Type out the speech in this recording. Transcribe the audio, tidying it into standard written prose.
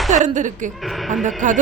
திறந்திருக்கு. அந்த கதவு.